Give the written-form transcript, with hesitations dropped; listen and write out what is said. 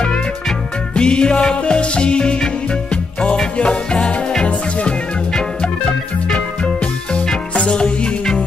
We are the sheep of your pasture. So you.